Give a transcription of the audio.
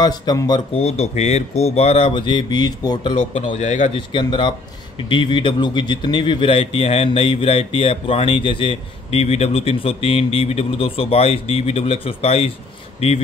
सितंबर को दोपहर को 12 बजे बीज पोर्टल ओपन हो जाएगा, जिसके अंदर आप DVW की जितनी भी वैरायटियां हैं, नई वैरायटी है, पुरानी, जैसे DVW 303, DVW 222, DVW 127, DVW।